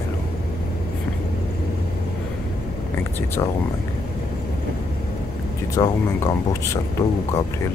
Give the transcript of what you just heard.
Մենք ծիծաղում ենք։ Ծիծաղում ենք ամբողջ սրտով ու Գաբրիել։